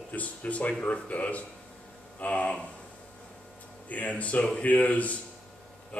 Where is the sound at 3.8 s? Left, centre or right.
Left.